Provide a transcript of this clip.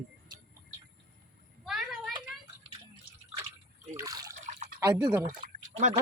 আইতে ধরে।